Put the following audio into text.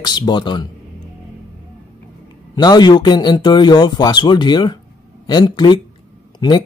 Next button. Now you can enter your password here and click Next.